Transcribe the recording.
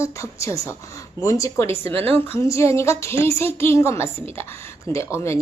덮쳐서 문지거리 쓰면은 강지연이가 개새끼인 건 맞습니다. 근데 엄연히.